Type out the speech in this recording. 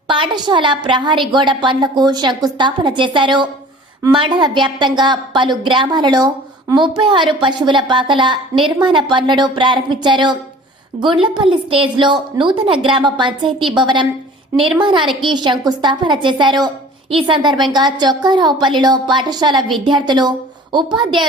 పాఠశాల ప్రహారీ గోడ పనులకు శంకుస్థాపన చేశారు. మండల వ్యాప్తంగా పలు గ్రామాలలో 36 పశువుల పాకల నిర్మాణ పనులను ప్రారంభించారు. గుండ్లపల్లి స్టేజ్లో నూతన గ్రామ పంచాయతీ భవనం నిర్మాణానికి శంకుస్థాపన చేశారు. ఈ సందర్భంగా చొక్కారావుపల్లిలో పాఠశాల విద్యార్థులు, ఉపాధ్యాయులు.